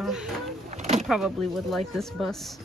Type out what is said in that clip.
You probably would like this bus.